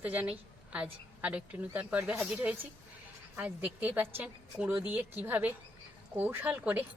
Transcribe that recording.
জানাই। আজ আরও একটি নূতন পর্বে হাজির হয়েছি। আজ দেখতেই পাচ্ছেন কুঁড়ো দিয়ে কিভাবে কৌশল করে।